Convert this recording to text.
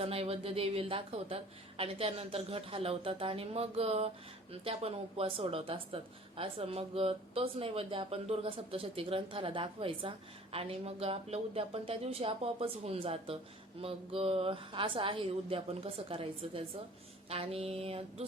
नैवेद्य देवीला दाखवतात आणि त्यानंतर घट हलवतात आणि मग त्या पण उपवास सोडवत असतात असं. मग तोच नैवेद्य आपण दुर्गा सप्तशती ग्रंथाला दाखवायचा आणि मग आपलं उद्यापन त्या दिवशी आपोआपच होऊन जातं. मग असं आहे उद्यापन कसं करायचं त्याचं. आणि.